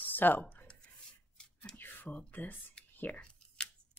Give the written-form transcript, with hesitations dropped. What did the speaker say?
So let me fold this here.